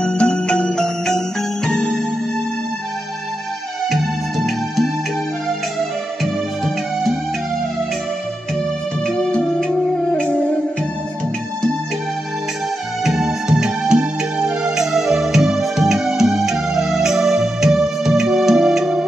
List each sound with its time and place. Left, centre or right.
0.0 s music: centre
3.9 s music: centre
6.2 s music: centre
9.0 s music: centre
13.0 s music: centre